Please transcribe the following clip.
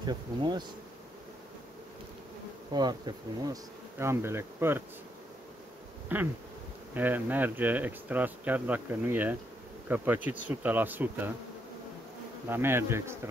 Ce frumos, foarte frumos, pe ambele părți. Merge extras chiar dacă nu e căpăcit 100%, dar merge extras.